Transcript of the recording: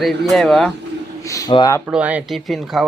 આવ્યા. હવે આપણું અહીંયા ટિફિન ખાવા.